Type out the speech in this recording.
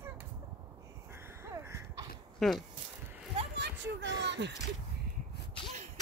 Can I watch you go up?